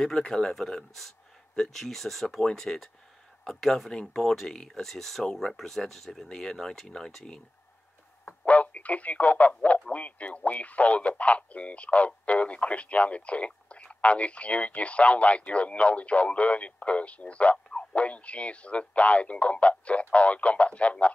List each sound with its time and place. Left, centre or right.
0.3 s speech: centre
8.3 s speech: left